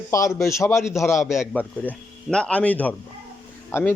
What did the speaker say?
পারবে সবারই ধরা হবে একবার করে, না আমি ধরবো। আমি।